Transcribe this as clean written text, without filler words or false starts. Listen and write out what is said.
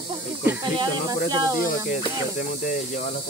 El conflicto, no, por eso les digo que tratemos de llevar las